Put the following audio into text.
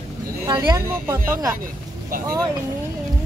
Kalian mau foto nggak? Oh, ini.